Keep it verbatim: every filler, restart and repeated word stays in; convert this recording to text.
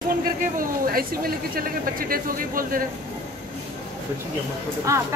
Phone करके वो ICU में लेके चले गए, बच्चे डेथ हो गई बोल दे रहे। हाँ।